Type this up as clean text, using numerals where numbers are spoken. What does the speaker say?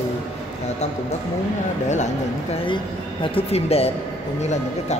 Tâm cũng rất muốn để lại những cái thước phim đẹp cũng như là những cái cảnh.